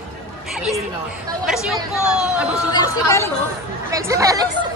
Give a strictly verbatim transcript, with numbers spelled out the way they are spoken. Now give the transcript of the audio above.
Bersyukur. Bersyukur sekali loh. Felix Felix.